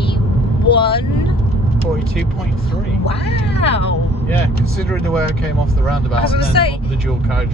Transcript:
41. 42.3. Wow. Yeah, considering the way I came off the roundabout. I was going to say the dual carriageway.